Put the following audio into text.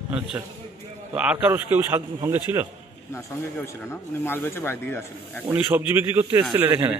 আচ্ছা, তো আর কারো কেউ সঙ্গে ছিল? না, সঙ্গে কেউ ছিল না। উনি মাল বেচে বাড়ির দিকে যাচ্ছিলেন। উনি সবজি বিক্রি করতে এসেছিলেন এখানে?